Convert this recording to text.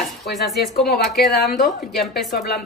Pues así es como va quedando. Ya empezó a ablandar.